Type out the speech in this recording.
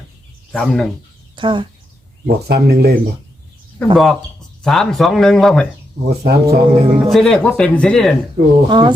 31 ค่ะ บอก31เลยบ่ มันบอก321ว่าไง โอ้321 สิเลขว่าเป็นสินี่นั่น โอ้ อ๋อ